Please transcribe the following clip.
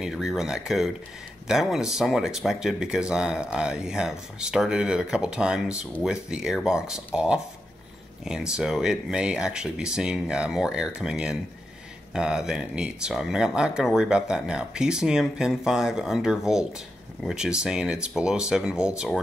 Need to rerun that code. That one is somewhat expected because I have started it a couple times with the airbox off, and so it may actually be seeing more air coming in than it needs. So I'm not going to worry about that now. PCM pin 5 undervolt, which is saying it's below 7 volts or